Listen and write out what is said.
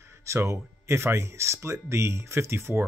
So if I split the 54